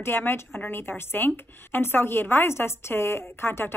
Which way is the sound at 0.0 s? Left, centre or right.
Left.